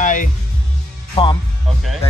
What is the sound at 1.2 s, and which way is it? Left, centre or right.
Speech, centre.